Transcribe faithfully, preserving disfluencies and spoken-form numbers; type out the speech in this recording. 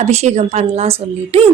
அபிஷேகம் பண்ணலாம் சொல்லிட்டு.